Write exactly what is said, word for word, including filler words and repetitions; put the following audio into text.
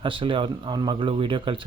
ಅಷ್ಟರಲ್ಲಿ ಅವ್ನ ಅವ್ನ ಮಗಳು ವೀಡಿಯೋ ಕಳಿಸಿ.